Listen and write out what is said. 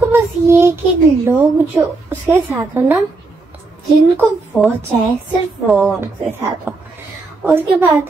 तो बस ये कि लोग जो उसके साथ हो ना, जिनको वो चाहे सिर्फ वो उनके साथ हो। उसके बाद।